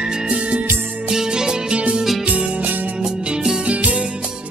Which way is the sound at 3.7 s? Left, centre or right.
Right.